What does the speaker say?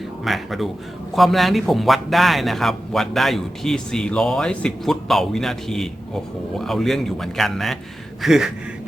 มาดูความแรงที่ผมวัดได้นะครับ วัดได้อยู่ที่ 410 ฟุตต่อวินาที โอ้โห เอาเรื่องอยู่เหมือนกันนะ คือ